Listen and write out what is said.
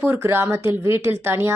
கிராமத்தில் வீட்டில் தனியாக.